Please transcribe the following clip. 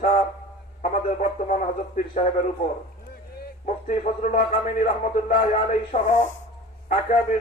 আমাদের বর্তমান হযরত পীর সাহেবের উপর। মুফতি ফজলুল হক আমিনী রহমতুল্লাহ আলাইহি সহ আকাবির।